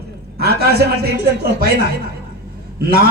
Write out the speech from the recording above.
ఆకాశం అంటే ఏంటిది అనుకో, పైన.